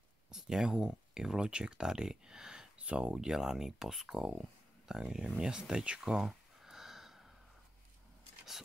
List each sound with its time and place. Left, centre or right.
0.3 s speech: centre
3.3 s speech: centre
5.4 s a sound: centre